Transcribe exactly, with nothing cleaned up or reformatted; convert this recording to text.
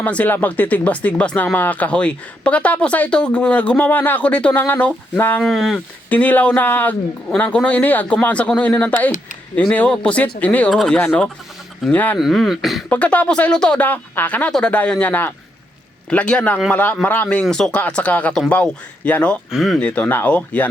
Naman sila magtitigbas-tigbas ng mga kahoy. Pagkatapos ay ito, gumawa na ako dito ng ano, ng kinilaw na ng kuno ini, ag kumaan sa kuno ini ng tae. Ini oh, pusit, ini oh, yan oh. Yan. Mm. Pagkatapos ay luto da, ah, kanato da dayon niya na lagyan ng mara- maraming suka at saka katumbaw. Yan oh. Mm, ito na oh. Yan.